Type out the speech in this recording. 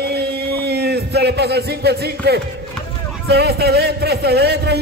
Y se le pasa el 5, el 5. Se va hasta adentro, hasta adentro.